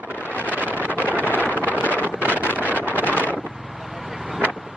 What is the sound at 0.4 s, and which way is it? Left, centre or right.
Vehicle, left.